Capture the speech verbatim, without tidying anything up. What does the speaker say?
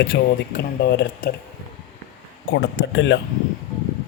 ചോദിക്കുന്നുണ്ട് ഓരോരുത്തർ, കൊടുത്തിട്ടില്ല.